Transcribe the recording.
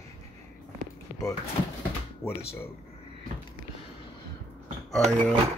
But what is up? I